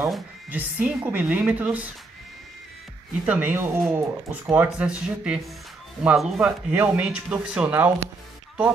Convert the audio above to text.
De 5 milímetros e também os cortes SGT. Uma luva realmente profissional, top.